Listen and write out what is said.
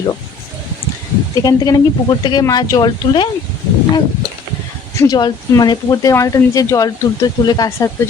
সেখান থেকে নাকি পুকুর থেকে মা জল তুলে, জল মানে পুকুর থেকে অনেকটা নিচে জল তুলতো, তুলে কাজ সারতো।